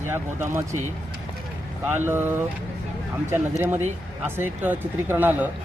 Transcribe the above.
या गोदामाची काल आमच्या नजरेमध्ये असं एक चित्रीकरण आलं.